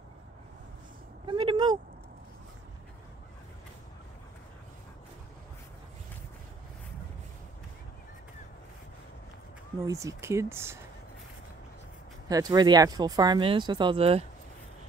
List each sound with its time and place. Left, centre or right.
1.2 s vehicle: right
9.8 s speech: centre
12.3 s speech: centre